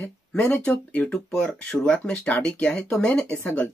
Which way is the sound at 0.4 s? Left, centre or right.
Left.